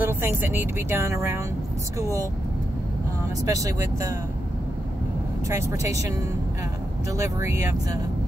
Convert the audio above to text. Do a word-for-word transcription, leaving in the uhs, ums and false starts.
Little things that need to be done around school, um, especially with the transportation uh, delivery of the